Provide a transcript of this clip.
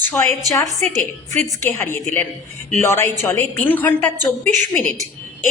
6-4 সেটে ফ্রিজকে হারিয়ে দিলেন। লড়াই চলে 3 ঘন্টা 24 মিনিট।